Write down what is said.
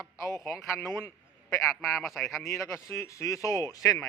เอาของคันนู้นไปอัดมามาใส่คันนี้แล้วก็ซื้อโซ่เส้นใหม่